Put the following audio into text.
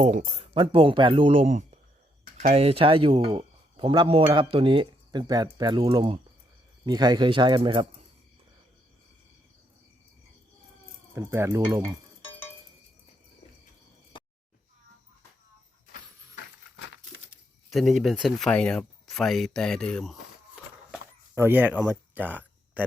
งมันโป่ง8รูลม ใครใช้อยู่ผมรับโมนะครับ ตัวนี้เป็น8รูลม มีใครเคยใช้กันไหมครับ เป็น8รูลม เส้นนี้จะเป็นเส้นไฟนะครับ ไฟแต่เดิม เราแยกเอามาจากแต่